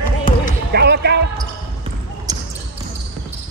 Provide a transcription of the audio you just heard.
交啦交啦！